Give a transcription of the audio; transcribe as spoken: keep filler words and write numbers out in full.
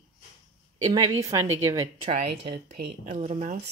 It might be fun to give a try to paint a little mouse.